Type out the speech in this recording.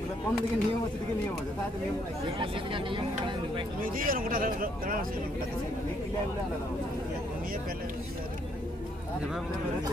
কোন দিকে নিয়ম আছে, দিকে নিয়ম আছে, তাই তো নিয়ম।